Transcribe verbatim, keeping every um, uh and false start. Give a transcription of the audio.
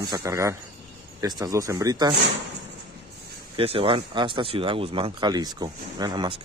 Vamos a cargar estas dos hembritas que se van hasta Ciudad Guzmán, Jalisco. Vean nada más.